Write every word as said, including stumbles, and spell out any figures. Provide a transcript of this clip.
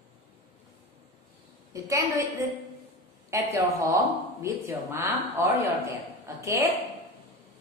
You can do it at your home with your mom or your dad. Okay?